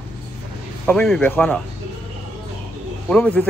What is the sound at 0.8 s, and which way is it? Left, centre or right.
Speech, centre.